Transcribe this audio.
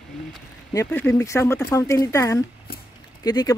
Nia pay pimigsa met a fountain itan. Kidi ka.